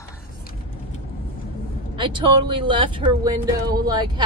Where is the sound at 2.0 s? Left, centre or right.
Centre.